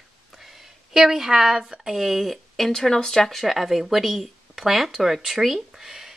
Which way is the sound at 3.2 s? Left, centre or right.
Centre.